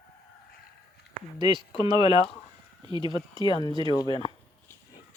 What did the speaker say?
ഉദ്ദേശിക്കുന്ന വില 25 രൂപയാണ്.